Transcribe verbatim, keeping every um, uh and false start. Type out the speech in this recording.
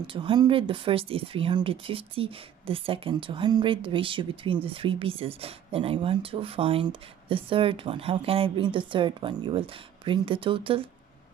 two hundred. The first is three hundred fifty, the second two hundred, the ratio between the three pieces. Then I want to find the third one. How can I bring the third one? You will bring the total.